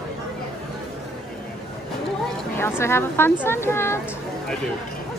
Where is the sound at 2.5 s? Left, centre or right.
Centre.